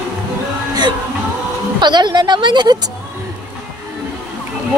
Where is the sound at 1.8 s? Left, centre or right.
Right.